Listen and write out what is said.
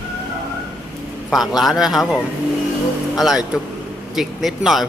ฝากร้านด้วยครับผม อะไรจุกจิกนิดหน่อย